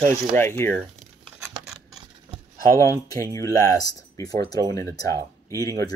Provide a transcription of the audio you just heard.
Tells you right here, how long can you last before throwing in the towel, eating or drinking.